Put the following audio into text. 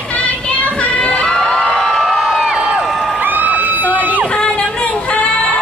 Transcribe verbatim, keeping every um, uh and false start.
แก้วค่ะ สวัสดีค่ะ น้ำหนึ่งค่ะ